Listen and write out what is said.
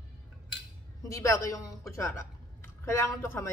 Hindi bagay yung kutsara. Kailangan to kamay.